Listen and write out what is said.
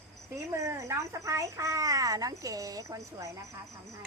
ฝีมือน้องสะพ้ายค่ะ น้องเก๋คนสวยนะคะทำให้